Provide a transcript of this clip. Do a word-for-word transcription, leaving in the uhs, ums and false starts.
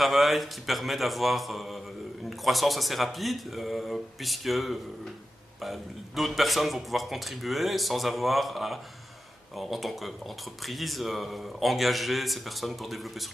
Travail qui permet d'avoir euh, une croissance assez rapide, euh, puisque euh, bah, d'autres personnes vont pouvoir contribuer sans avoir à, en tant qu'entreprise, euh, engager ces personnes pour développer sur